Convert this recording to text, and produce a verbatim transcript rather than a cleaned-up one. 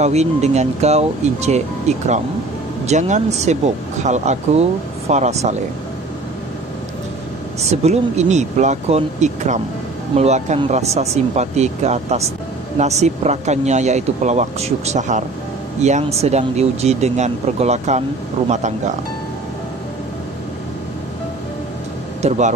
Kahwin dengan kau Encik Ikram, jangan sibuk hal aku, Farah Salleh. Sebelum ini, pelakon Ikram meluahkan rasa simpati ke atas nasib rakannya iaitu pelawak Syuk Sahar yang sedang diuji dengan pergolakan rumah tangga. Terbaru.